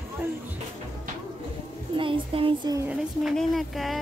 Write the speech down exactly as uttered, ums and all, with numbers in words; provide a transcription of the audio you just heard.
Ahí está, mis seguidores. Miren acá.